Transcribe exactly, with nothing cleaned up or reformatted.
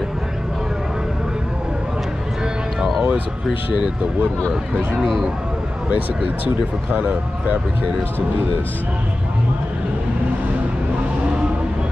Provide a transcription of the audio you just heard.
I always appreciated the woodwork because you need basically two different kind of fabricators to do this.